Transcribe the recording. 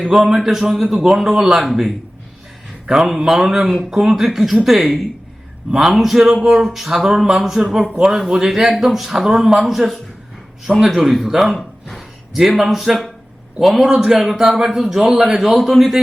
গভর্নমেন্টের সঙ্গে কিন্তু গন্ডগোল লাগবেই, কারণ মাননীয় মুখ্যমন্ত্রী কিছুতেই মানুষের ওপর, সাধারণ মানুষের ওপর করের বোঝা, এটা একদম সাধারণ মানুষের সঙ্গে জড়িত। কারণ যে মানুষরা কম রোজগার করে তার বাড়িতে জল লাগে, জল তো নিতেই।